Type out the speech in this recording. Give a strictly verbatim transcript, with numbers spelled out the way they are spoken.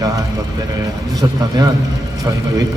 이러한 것들을 안 주셨다면 저희가 여기까지.